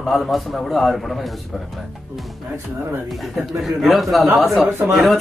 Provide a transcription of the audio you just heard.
4 மாசம்னா கூட 6 படம் தான் யோசிச்சு பாருங்களேன். 24 மாசம்.